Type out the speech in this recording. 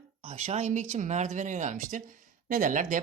Aşağı inmek için merdivene yönelmiştir. Ne derler?